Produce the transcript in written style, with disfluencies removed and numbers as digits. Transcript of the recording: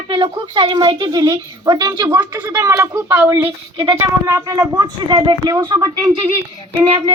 आपल्याला खूप सारी माहिती दिली व त्यांची गोष्ट सुद्धा मला खूप आवडली की त्याच्यामधून आपल्याला बोध शिकायला भेटले व सोबत त्यांची जी त्यांनी आपल्या.